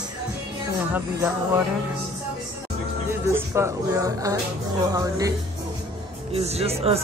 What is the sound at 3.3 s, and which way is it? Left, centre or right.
Speech, centre.